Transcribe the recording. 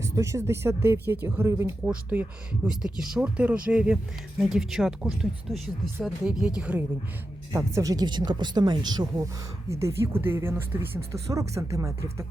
169 гривень коштує. І ось такі шорти рожеві на дівчат коштують 169 гривень. Так, це вже дівчинка просто меншого йде віку, 98-140 см. Так.